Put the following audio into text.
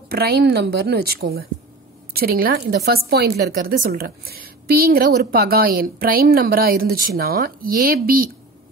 Prime நம்பர்னு வச்சுக்கோங்க, சரிங்களா? இந்த ஃபர்ஸ்ட் பாயிண்ட்ல இருக்கிறது சொல்றேன். பிங்கிற ஒரு பகா எண் பிரைம் நம்பரா இருந்துச்சுன்னா ஏபி.